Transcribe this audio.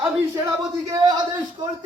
আমি সেনাপতিকে আদেশ করতে।